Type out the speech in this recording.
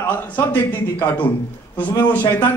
सब देखती थी कार्टून, उसमें वो शैतान।